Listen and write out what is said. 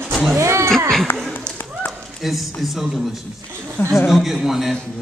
Yeah. It's so delicious. Just go get one after.